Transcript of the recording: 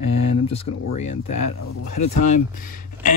And I'm just going to orient that a little ahead of time.